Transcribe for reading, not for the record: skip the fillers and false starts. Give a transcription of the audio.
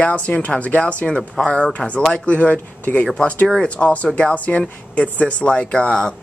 Gaussian times a Gaussian, the prior times the likelihood to get your posterior. It's also Gaussian. It's this like